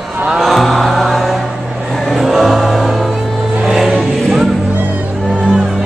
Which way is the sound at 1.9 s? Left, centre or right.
Centre.